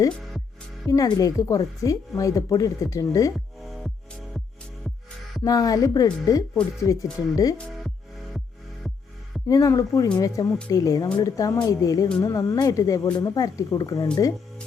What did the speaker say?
പിന്നെ അതിലേക്ക് കുറച്ച് മൈദപ്പൊടി എടുത്തിട്ടുണ്ട്. 4 ബ്രെഡ് പൊടിച്ച് വെച്ചിട്ടുണ്ട്. ഇനി നമ്മൾ പുഴുങ്ങി വെച്ച മുട്ടയില്ലേ, നമ്മളെടുത്ത ആ മൈദയിൽ ഒന്ന് നന്നായിട്ട് ഇതേപോലെ ഒന്ന് പരട്ടി കൊടുക്കുന്നുണ്ട്.